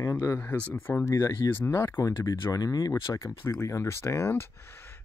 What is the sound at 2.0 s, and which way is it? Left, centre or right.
Speech, left.